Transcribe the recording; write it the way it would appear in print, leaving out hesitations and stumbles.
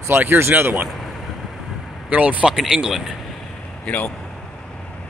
So like, here's another one. Good old fucking England, you know.